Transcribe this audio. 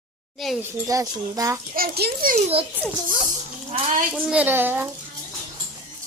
네, 반갑습니다. 야, 김수 이거 오늘은.